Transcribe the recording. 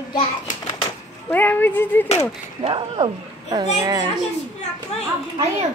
Where would you do? No. Oh, I am.